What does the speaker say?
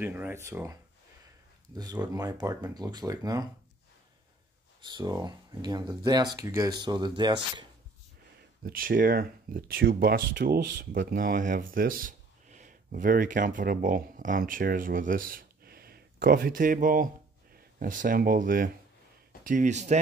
In, right? So this is what my apartment looks like now. So again, the desk, you guys saw the desk, the chair, the two bar stools, but now I have this very comfortable armchairs with this coffee table. Assemble the TV stand.